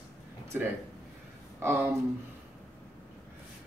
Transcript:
Today.